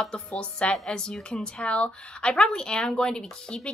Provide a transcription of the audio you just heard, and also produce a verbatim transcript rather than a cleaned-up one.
The full set, as you can tell. I probably am going to be keeping